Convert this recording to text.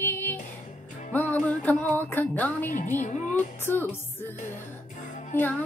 まぶたの鏡に映す。